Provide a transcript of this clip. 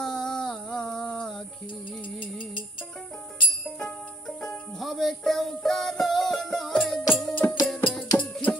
ভবে কেউ কারো নয় দুঃখের দুঃখী।